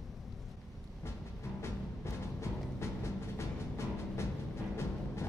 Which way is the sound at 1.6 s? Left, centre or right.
Left.